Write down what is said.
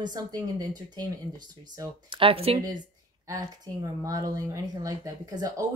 Something in the entertainment industry. So acting, whether it is acting or modeling or anything like that, because I always